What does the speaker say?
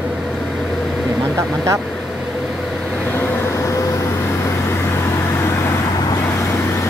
Mantap, mantap.